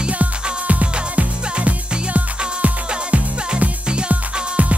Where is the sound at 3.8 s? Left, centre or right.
Right.